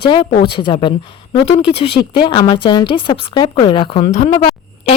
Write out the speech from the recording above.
পৌঁছে যাবেন। নতুন কিছু শিখতে আমার চ্যানেলটি সাবস্ক্রাইব করে রাখুন। ধন্যবাদ।